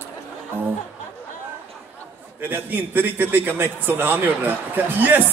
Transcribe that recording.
Ja. Det lät inte riktigt lika mäktigt som när han gjorde det. Yes!